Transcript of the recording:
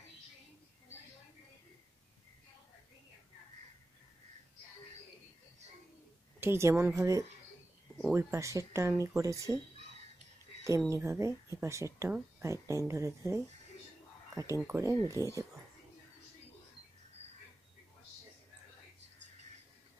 ঠিক যেমনভাবে ওই পাশেরটা আমি করেছি তেমনিভাবে এই পাশেরটাও গাইডলাইন ধরে ধরে কাটিং করে মিলিয়ে দেব।